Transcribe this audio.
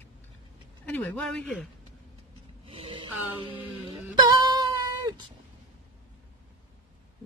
Anyway, why are we here? Boat!